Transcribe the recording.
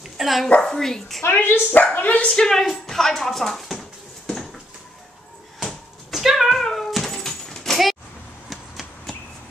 And I'm a freak. Let me just get my high tops on. Let's go. Okay.